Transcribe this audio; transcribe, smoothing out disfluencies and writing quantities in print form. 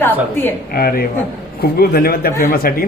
कापतीये. अरे वा, खूप खूप धन्यवाद त्या प्रेमासाठी.